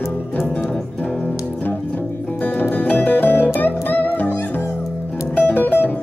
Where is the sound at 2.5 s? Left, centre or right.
Left.